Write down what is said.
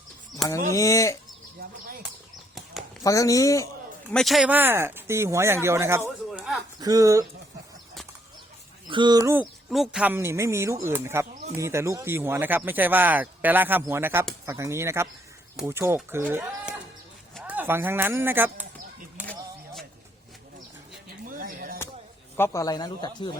ฝั่งทางนี้ ฝั่งทางนี้ไม่ใช่ว่าตีหัวอย่างเดียวนะครับ คือลูกทำนี่ไม่มีลูกอื่นครับ มีแต่ลูกตีหัวนะครับ ไม่ใช่ว่าแปรร่างข้ามหัวนะครับ ฝั่งทางนี้นะครับครูโชคคือ ฝั่งทางนั้นนะครับ ก๊อฟกับอะไรนะรู้จักชื่อไหม